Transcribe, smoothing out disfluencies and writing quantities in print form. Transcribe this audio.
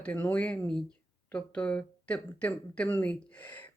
Патинує мідь, тобто темнить.